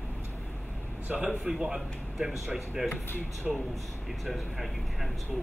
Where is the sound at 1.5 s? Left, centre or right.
Centre.